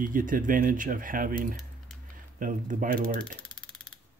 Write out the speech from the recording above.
You get the advantage of having the bite alert.